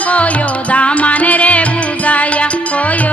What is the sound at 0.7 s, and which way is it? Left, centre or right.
Music, left.